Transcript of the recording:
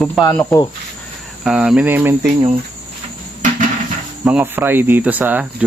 Kung paano ko mini-maintain yung mga fry dito sa